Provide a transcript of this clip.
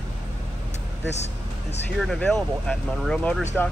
This is here and available at monroemotors.com.